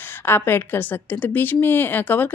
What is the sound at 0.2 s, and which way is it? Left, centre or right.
A woman's voice, left.